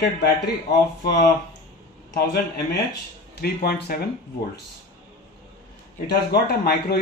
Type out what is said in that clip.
Battery of 1000 mAh, 3.7 volts. It has got a micro